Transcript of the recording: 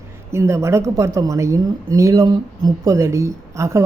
இந்த வடக்கு பார்த்த மனையின் நீளம் 30 அடி, அகலம்.